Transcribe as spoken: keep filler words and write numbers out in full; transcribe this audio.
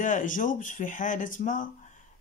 جاوبت في حالة ما.